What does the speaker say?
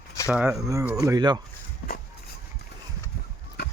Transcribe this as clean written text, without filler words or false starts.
তা লইলাও।